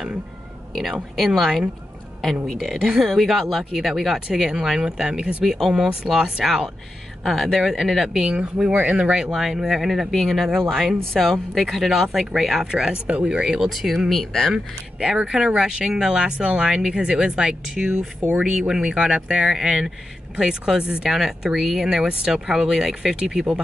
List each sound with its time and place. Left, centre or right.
0.7 s speech: centre
5.4 s speech: centre; by 9.1 s right
9.1 s speech: centre
13.7 s speech: centre
14.5 s speech: centre
21.1 s speech: centre